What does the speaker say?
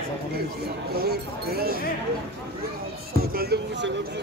Otelde buluşalım.